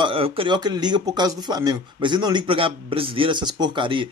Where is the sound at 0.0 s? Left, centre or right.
Right.